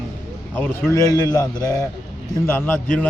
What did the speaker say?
ಅವರು ಸುಳ್ಳು ಹೇಳಲಿಲ್ಲ ಅಂದರೆ ತಿಂದ ಅನ್ನ ಜೀರ್ಣ.